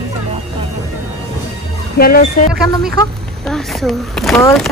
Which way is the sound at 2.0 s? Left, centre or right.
Left.